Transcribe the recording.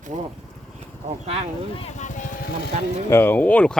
โอ้ ของกลางเลย นำกันเลย โอ้ ลูกค้า